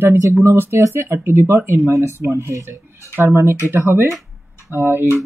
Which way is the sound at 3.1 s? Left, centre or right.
Right.